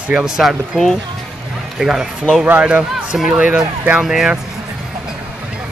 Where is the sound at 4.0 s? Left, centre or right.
Centre.